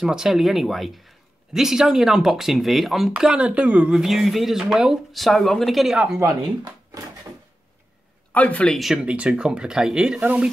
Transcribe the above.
To my telly anyway. This is only an unboxing vid. I'm gonna do a review vid as well, so I'm gonna get it up and running. Hopefully it shouldn't be too complicated, and I'll be